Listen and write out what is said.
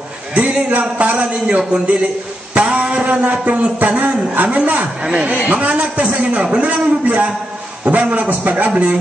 Dili lang para ninyo, kundi para natong tanan. Amen ba? Amen. Mga anak ta sa Ginoo. Kung lang ang Biblia, uban mo na ko sa pag-abli.